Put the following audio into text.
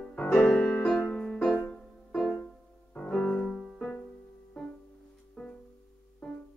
(no speech)